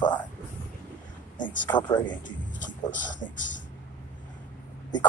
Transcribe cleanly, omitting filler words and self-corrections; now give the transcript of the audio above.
Bye. Thanks. Copyright Angie Kikos. Thanks. Be